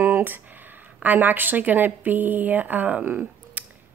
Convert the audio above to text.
I'm actually going to be